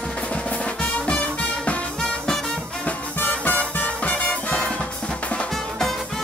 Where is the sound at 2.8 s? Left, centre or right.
Left.